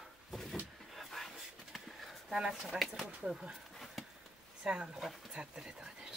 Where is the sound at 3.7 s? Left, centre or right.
Centre.